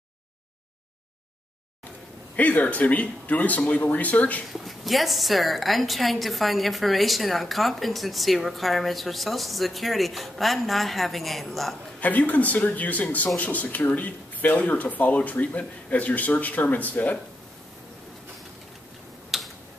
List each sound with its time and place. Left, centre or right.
2.3 s speech: left
4.5 s a woman's voice: centre
12.0 s speech: left
19.3 s tick-tock: centre